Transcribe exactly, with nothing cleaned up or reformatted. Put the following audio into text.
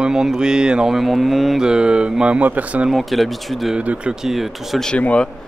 Énormément de bruit, énormément de monde. Euh, moi, moi, personnellement, qui ai l'habitude de, de cloquer tout seul chez moi.